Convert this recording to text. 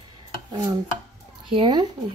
Here.